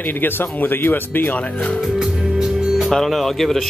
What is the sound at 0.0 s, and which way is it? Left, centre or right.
Speech, left.